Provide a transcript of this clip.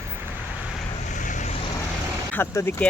ಹತ್ತೋದಕ್ಕೆ.